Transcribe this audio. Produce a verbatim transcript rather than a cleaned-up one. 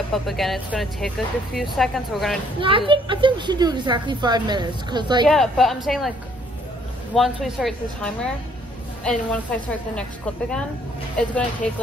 Up again, it's gonna take like a few seconds. We're gonna do- No, I think I think we should do exactly five minutes, cause like Yeah, but I'm saying like once we start the timer and once I start the next clip again, it's gonna take.